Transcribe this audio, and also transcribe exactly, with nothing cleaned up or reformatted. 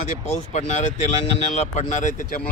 पाऊस पडणार आहे, तेलंगणाला पडणार आहे, त्याच्यामुळे.